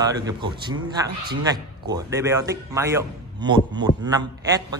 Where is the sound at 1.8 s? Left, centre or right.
Centre.